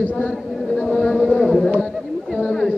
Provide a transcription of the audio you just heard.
Start.